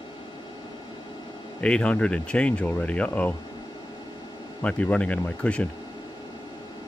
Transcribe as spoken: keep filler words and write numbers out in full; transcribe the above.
eight hundred and change already. Uh-oh. Might be running out of my cushion.